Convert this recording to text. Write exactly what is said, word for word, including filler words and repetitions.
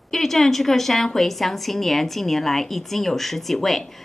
玉里镇赤科山回乡青年近年来已经有十几位。